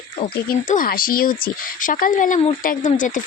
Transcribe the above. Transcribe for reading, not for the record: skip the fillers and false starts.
ওকে কিন্তু হাসিয়েওছি। সকালবেলা মুডটা একদম যাতে।